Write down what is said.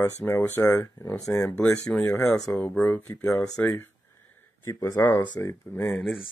I wish I, you know what I'm saying, bless you and your household, bro. Keep y'all safe. Keep us all safe. But man, this is